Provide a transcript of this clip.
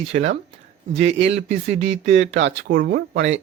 দিয়েছিলাম যে এলপিসিডিতে টাচ করব, মানে।